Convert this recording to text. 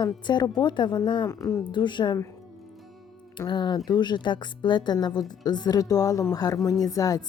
Ця робота, вона дуже, дуже так сплетена з ритуалом гармонізації.